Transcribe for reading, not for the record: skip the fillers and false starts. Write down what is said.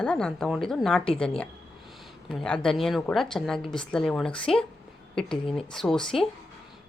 ನಾನು ತೊಗೊಂಡಿದ್ದು ನಾಟಿ ಧನಿಯಾ. ಆ ಧನಿಯಾನೂ ಕೂಡ ಚೆನ್ನಾಗಿ ಬಿಸಿಲಲ್ಲಿ ಒಣಗಿಸಿ ಇಟ್ಟಿದ್ದೀನಿ, ಸೋಸಿ.